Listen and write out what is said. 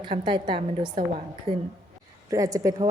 คล้ำใต้ตามันดูสว่างขึ้น หรืออาจจะเป็นเพราะ